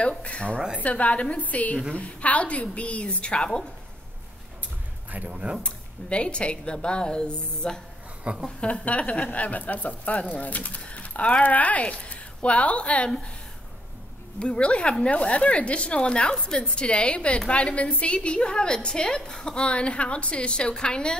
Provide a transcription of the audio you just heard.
All right. So vitamin C, how do bees travel? I don't know. They take the buzz. I bet that's a fun one. All right. Well, we really have no other additional announcements today, but vitamin C, do you have a tip on how to show kindness?